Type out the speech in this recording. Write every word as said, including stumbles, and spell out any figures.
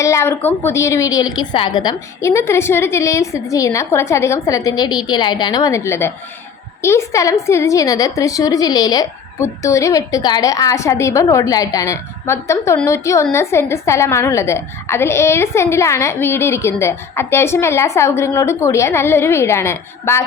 എല്ലാവർക്കും പുതിയൊരു വീഡിയോയിലേക്ക് സ്വാഗതം. ഇന്ന് തൃശ്ശൂർ ജില്ലയിൽ സ്ഥിതി ചെയ്യുന്ന കുറച്ചധികം സ്ഥലത്തിന്റെ ഡീറ്റെയിൽ ആയിട്ടാണ് വന്നിട്ടുള്ളത്. ഈ സ്ഥലം സ്ഥിതി ചെയ്യുന്നത് തൃശ്ശൂർ ജില്ലയിൽ പുത്തൂര് വെട്ടുകാട് ആശാദീപം റോഡിലായിട്ടാണ്. മൊത്തം തൊണ്ണൂറ്റി ഒന്ന് സെൻറ്റ് സ്ഥലമാണുള്ളത്. അതിൽ ഏഴ് സെൻറ്റിലാണ് വീട് ഇരിക്കുന്നത്. അത്യാവശ്യം എല്ലാ സൗകര്യങ്ങളോടും കൂടിയ നല്ലൊരു വീടാണ്. ബാക്കി.